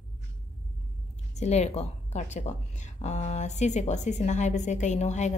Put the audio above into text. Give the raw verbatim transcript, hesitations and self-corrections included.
ꯁꯤ ꯂꯩꯔꯦꯀꯣ ꯀꯥꯔꯠꯁꯦꯀꯣ. ꯁꯤꯁꯦꯀꯣ, ꯁꯤꯁꯤꯅ ꯍꯥꯏꯕꯁꯦ ꯀꯩꯅꯣ ꯍꯥꯏ.